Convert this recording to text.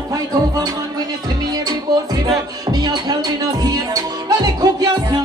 Fight over man when you see me every boat me a girl me no care. No little girl can.